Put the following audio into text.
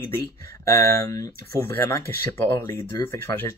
Faut vraiment que je sépare les deux. Fait que je changeais.